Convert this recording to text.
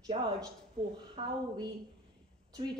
Judged for how we treat.